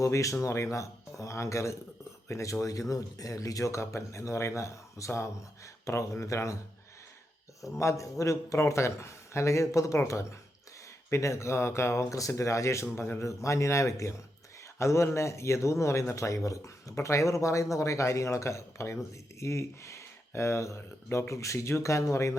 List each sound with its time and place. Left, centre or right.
0.0 s speech: left
7.6 s speech: left